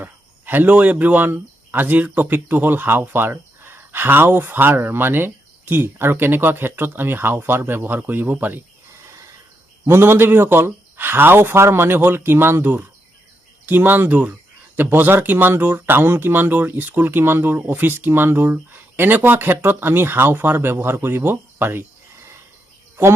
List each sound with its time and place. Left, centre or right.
0.0 s speech: right
9.8 s speech: right